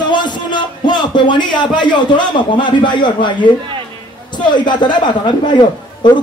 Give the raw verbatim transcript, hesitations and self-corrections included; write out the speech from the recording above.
Wọ́n súná, wọ́n pè wọ́n ní ìyá Báyọ̀ tó rán mọ̀pọ̀ máa bí Báyọ̀ nù ayé. So ìgbà tó dàgbà tọ̀nà bí Báyọ̀. Orúkọ.